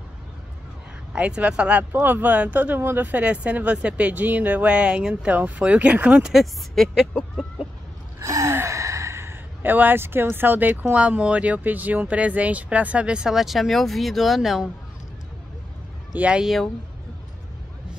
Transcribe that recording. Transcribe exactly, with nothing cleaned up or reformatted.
Aí você vai falar, pô, Van, todo mundo oferecendo e você pedindo. Eu, é, então, foi o que aconteceu. Eu acho que eu saudei com amor e eu pedi um presente pra saber se ela tinha me ouvido ou não. E aí eu